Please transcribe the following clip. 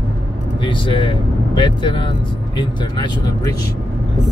Dice Veterans International Bridge.